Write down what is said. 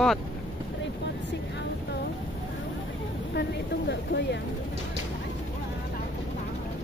Tripod sing auto kan itu nggak goyang.